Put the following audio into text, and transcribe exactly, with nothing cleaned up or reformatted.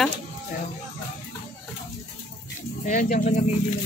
Ayan. Ayan, dyan ka namili ng